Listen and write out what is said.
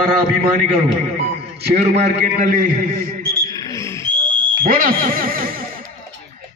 ಅಭಿಮಾನಿಗಳು ಷೇರು ಮಾರ್ಕೆಟ್ನಲ್ಲಿ ಬೋನಸ್.